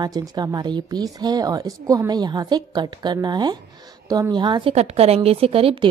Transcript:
5 inch का हमारा ये पीस है और इसको हमें यहाँ से कट करना है। तो हम यहाँ से कट करेंगे इसे करीब।